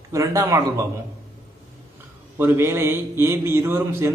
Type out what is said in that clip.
ரெண்டாம் மாடல் பார்ப்போம். ஒரு வேலையை ஏபி இருவரும் சேர்ந்து